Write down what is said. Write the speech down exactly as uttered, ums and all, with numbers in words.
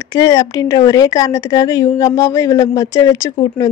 இருக்கு அப்படின்ற ஒரே காரணத்துக்காக இவங்க அம்மாவும் இவளை மச்ச வச்சு கூட்டின்னு.